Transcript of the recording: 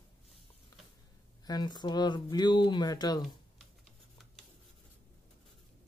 And for blue metal.